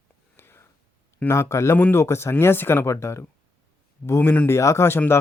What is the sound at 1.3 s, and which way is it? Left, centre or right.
Speech, left.